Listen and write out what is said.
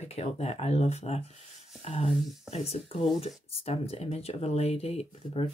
Pick it up there. I love that. It's a gold stamped image of a lady with a